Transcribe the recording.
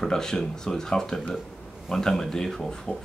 Production. So it's half tablet, one time a day for